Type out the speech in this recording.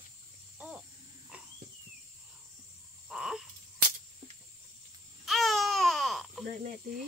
Đợi mẹ tí.